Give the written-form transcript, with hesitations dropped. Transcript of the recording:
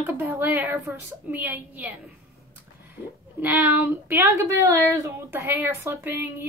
Belair versus Mia Yim. Now, Bianca Belair is the one with the hair flipping.